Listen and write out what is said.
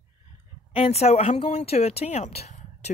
And so I'm going to attempt to